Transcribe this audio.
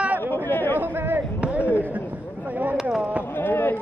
4本目。